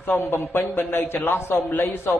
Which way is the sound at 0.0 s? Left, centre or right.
Left.